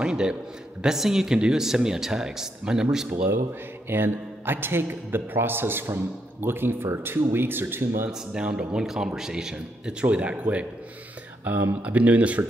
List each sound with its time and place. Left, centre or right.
0.0 s a man's voice: centre
3.9 s a man's voice: right
8.1 s speech: centre
8.8 s speech: centre
10.1 s speech: right